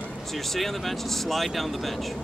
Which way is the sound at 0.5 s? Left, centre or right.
Centre.